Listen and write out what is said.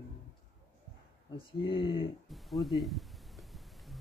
बस ये खुद ही।